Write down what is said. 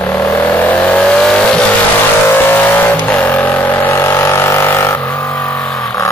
(no speech)